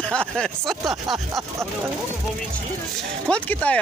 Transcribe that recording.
Essa tá. Eu não vou mentir, né? Quanto que tá?